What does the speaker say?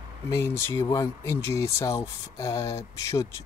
Means you won't injure yourself should